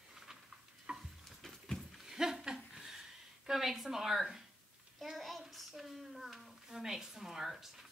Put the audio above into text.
Go make some art. Go make some art. Go make some art.